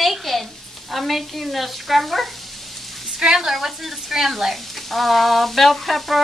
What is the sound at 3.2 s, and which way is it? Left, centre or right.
Speech, right.